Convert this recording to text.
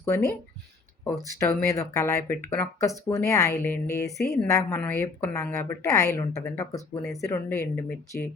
ఒక స్టవ్ మీద ఒక కళాయి పెట్టుకొని ఒక్క స్పూనే ఆయిల్ వేసి, ఇందాక మనం వేపుకున్నాం కాబట్టి ఆయిల్ ఉంటుందండి. ఒక స్పూన్ వేసి 2 ఎండుమిర్చి.